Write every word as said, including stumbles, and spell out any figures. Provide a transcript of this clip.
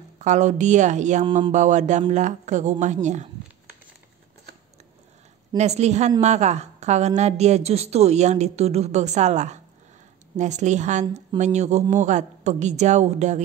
Kalau dia yang membawa Damla ke rumahnya. Neslihan marah karena dia justru yang dituduh bersalah. Neslihan menyuruh Murad pergi jauh dari.